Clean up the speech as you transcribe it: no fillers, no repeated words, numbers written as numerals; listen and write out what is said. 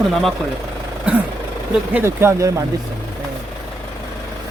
남았고요. 브레이크 패드 교환 지 얼마 안 됐어. 예.